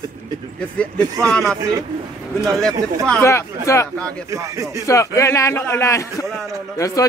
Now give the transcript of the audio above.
You see, the pharmacy, we not left the pharmacy. So, well, I know, hold on. Hold on, hold on.